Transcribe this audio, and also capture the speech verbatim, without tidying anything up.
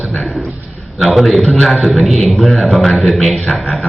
ษณา เราก็เลยเพิ่งล่าสุดมานี้เองเมื่อประมาณเดือนเมษาครับ